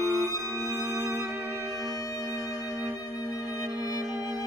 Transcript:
(no speech)